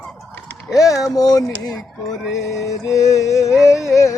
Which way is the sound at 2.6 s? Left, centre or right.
Left.